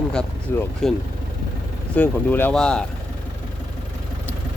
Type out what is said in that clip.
ครับสะดวกขึ้น ซึ่งผมดูแล้วว่า